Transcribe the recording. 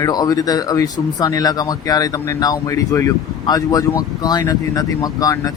આવી રીતે આવી સુમસાન ઇલાકામાં ક્યારેય તમને નાવ મળી? જોઈ લો, આજુબાજુમાં કાંઈ નથી, નથી મકાન નથી.